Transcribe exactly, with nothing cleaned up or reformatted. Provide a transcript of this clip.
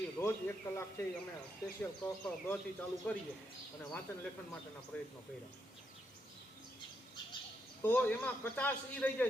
રોજ એક કલાક છે એ અમે સ્પેશિયલ ક ખ ગ થી ચાલુ કરીએ અને વાંચન લેખન માટેના પ્રયત્નો કર્યા. તો એમાં કચાશ એ રહી જાય.